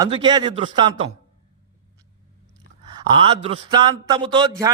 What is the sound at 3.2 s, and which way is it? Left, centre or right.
A man's voice, centre.